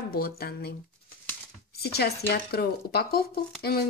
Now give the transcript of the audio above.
Сейчас я открою упаковку, и мы